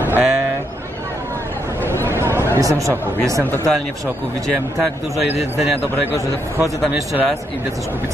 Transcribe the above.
Jestem w szoku, jestem totalnie w szoku. Widziałem tak dużo jedzenia dobrego, że wchodzę tam jeszcze raz i idę coś kupić.